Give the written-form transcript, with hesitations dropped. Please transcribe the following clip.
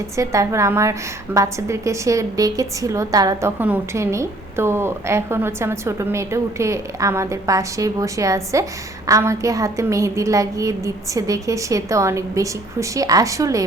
তারপর আমার বাচ্চাদেরকে সে ডেকেছিল, তারা তখন উঠেনি। তো এখন হচ্ছে আমার ছোটো মেয়েটা উঠে আমাদের পাশেই বসে আছে, আমাকে হাতে মেহেদি লাগিয়ে দিচ্ছে দেখে সে তো অনেক বেশি খুশি। আসলে।